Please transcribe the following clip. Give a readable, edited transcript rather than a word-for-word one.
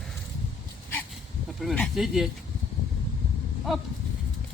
Например, сидеть. Оп.